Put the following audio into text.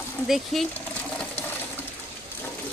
দেখি।